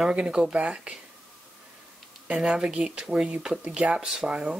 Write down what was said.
Now we're going to go back and navigate to where you put the GApps file.